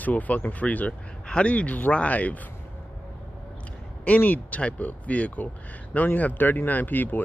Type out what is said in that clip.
To a fucking freezer? How do you drive any type of vehicle knowing you have 39 people?